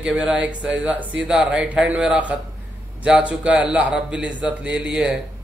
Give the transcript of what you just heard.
कि मेरा एक सीधा राइट हैंड मेरा खत जा चुका है, अल्लाह रब्बुल इज़्ज़त ले लिए है।